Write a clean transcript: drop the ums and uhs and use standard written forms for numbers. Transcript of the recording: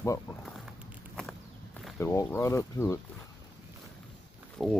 Could walk right up to it. Oh.